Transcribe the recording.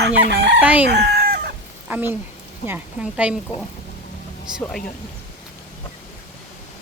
Niya ng time. I mean, yeah, ng time ko. So, ayun.